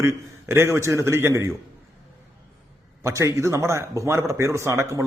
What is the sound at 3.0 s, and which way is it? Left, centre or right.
A man's voice, right.